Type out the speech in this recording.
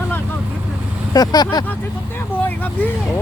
190 190ผมเต้โบอีกครับพี่ โอ้